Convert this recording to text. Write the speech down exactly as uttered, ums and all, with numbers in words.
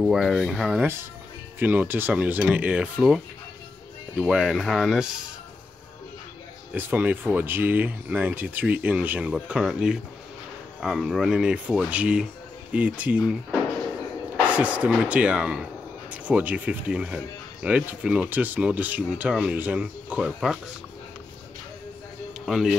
Wiring harness. If you notice, I'm using the airflow. The wiring harness is from a four G ninety-three engine, but currently I'm running a four G eighteen system with a um, four G fifteen head. Right? If you notice, no distributor, I'm using coil packs. On the